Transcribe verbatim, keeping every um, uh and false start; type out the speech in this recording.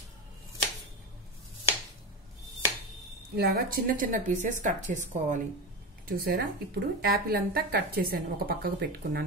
ఇలాగా చిన్న చిన్న పీసెస్ కట్ చేసుకోవాలి. చూసారా, ఇప్పుడు యాపిల్ అంతా కట్ చేశాను, ఒక పక్కకు పెట్టుకున్నాను.